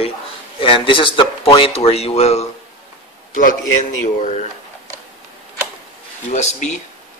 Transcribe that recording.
And this is the point where you will plug in your USB.